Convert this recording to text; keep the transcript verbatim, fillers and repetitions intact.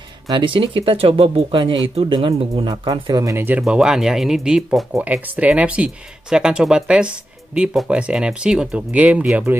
Nah, di sini kita coba bukanya itu dengan menggunakan file manager bawaan ya. Ini di Poco X tiga N F C. Saya akan coba tes di Poco X tiga N F C untuk game Diablo.